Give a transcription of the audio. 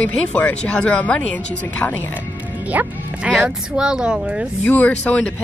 Me pay for it. She has her own money and she's been counting it. Yep. I have $12. You are so independent.